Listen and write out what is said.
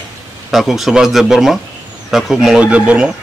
Takhuk Subhash Debbarma, Takhuk Moloy Debbarma.